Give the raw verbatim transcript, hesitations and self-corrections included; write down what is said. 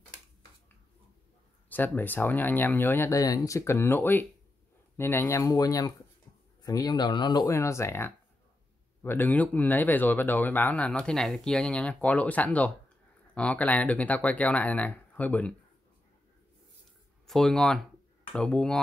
Z bảy sáu nha anh em nhớ nhá, đây là những chiếc cần lỗi nên là anh em mua anh em phải nghĩ trong đầu nó lỗi nên nó rẻ, và đừng lúc lấy về rồi bắt đầu mới báo là nó thế này thế kia nha anh em nhé, có lỗi sẵn rồi. Đó, cái này được người ta quay keo lại này, này hơi bẩn, phôi ngon, đầu bu ngon.